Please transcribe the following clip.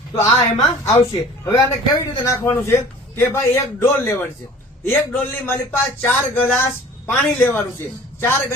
તો આ એમાં આવશે. હવે આને કેવી રીતે નાખવાનું છે કે ભાઈ, એક ડોલ લેવાની છે. એક ડોલની મારી પાસે 4 ગ્લાસ પાણી લેવાનું છે. 4.